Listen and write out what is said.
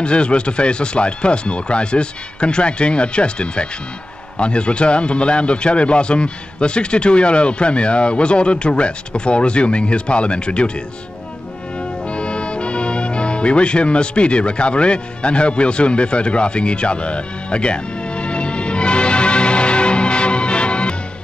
Menzies was to face a slight personal crisis, contracting a chest infection. On his return from the land of cherry blossom, the 62-year-old Premier was ordered to rest before resuming his parliamentary duties. We wish him a speedy recovery and hope we'll soon be photographing each other again.